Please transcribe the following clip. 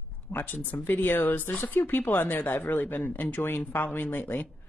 Watching some videos. There's a few people on there that I've really been enjoying following lately.